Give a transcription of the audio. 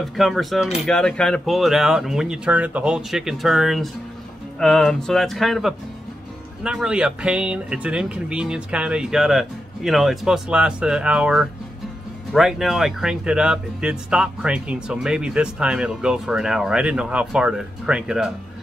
Cumbersome. You got to kind of pull it out, and when you turn it, the whole chicken turns. So that's kind of a, not really a pain, it's an inconvenience kind of. You gotta, you know, it's supposed to last an hour. Right now I cranked it up. It did stop cranking, so maybe this time it'll go for an hour. I didn't know how far to crank it up.